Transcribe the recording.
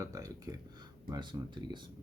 이렇게 말씀을 드리겠습니다.